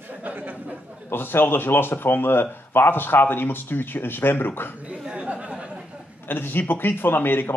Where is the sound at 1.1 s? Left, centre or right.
Left.